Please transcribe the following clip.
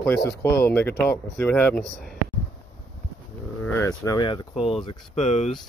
Place this coil and make it talk and see what happens. Alright, so now we have the coils exposed.